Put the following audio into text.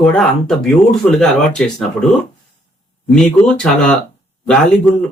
కూడా అంత బ్యూటిఫుల్ గా అలవాటు చేసినప్పుడు మీకు చాలా వాల్యుబుల్.